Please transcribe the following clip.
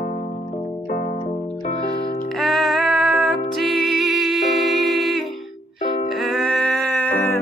Empty.